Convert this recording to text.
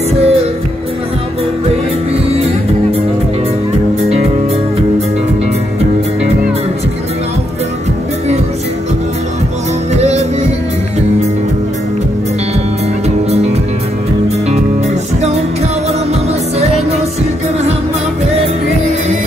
Said, gonna have a baby. She don't care what her mama said, no, she's gonna have my baby.